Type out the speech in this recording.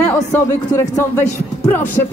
Te osoby, które chcą wejść, proszę.